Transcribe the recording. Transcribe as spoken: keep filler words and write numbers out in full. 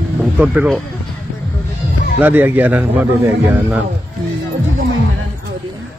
Bungtod pero ladi agyanan mo di agyanan.